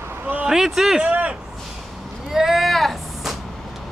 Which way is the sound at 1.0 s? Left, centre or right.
Right.